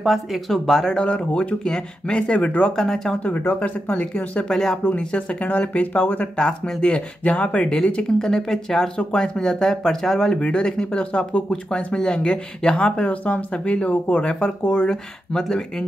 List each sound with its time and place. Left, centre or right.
0.0 s speech: centre
0.5 s speech: centre
1.0 s speech: left
2.7 s speech: centre
3.5 s speech: left
6.3 s speech: centre
9.4 s speech: centre
13.0 s speech: left; by 15.6 s centre